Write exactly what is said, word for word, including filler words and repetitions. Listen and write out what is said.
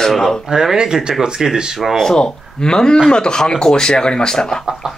しまう。早めに決着をつけてしまおう。そう。まんまと反抗しやがりましたわ。